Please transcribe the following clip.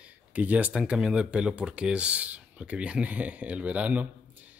Que ya están cambiando de pelo porque viene el verano.